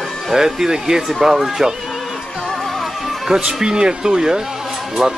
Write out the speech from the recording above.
E ti dhe Geci, bravo i qoftë. Këtë shpi një këtu, je? Vlla.